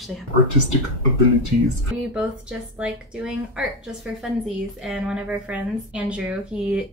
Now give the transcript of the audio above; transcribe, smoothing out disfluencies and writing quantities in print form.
Artistic abilities. We both just like doing art just for funsies, and one of our friends, Andrew, he